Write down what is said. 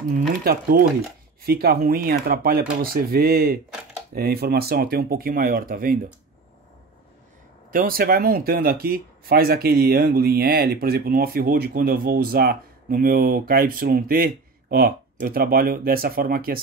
Muita torre, fica ruim, atrapalha para você ver informação. Ó, tem um pouquinho maior, tá vendo? Então você vai montando aqui, faz aquele ângulo em L, por exemplo, no off-road, quando eu vou usar no meu KYT, ó, eu trabalho dessa forma aqui.